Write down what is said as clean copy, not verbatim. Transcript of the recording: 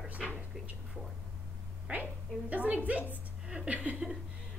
Ever seen this creature before, right? It doesn't exist.